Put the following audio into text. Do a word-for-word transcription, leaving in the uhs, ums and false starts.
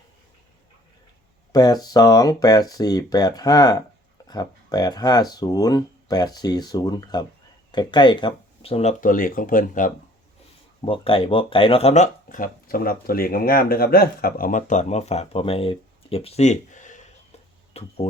แปดสองแปดสี่แปดห้าครับแปดห้าศูนย์แปดสี่ศูนย์ครับใกล้ๆครับสำหรับตัวเลขของเพิ่นครับ บ่ไก่บ่ไก่เนาะครับเนาะครับสำหรับตัวเลขงามๆเด้อครับเด้อครับเอามาตอดมาฝากพ่อแม่ FC ทุกผู้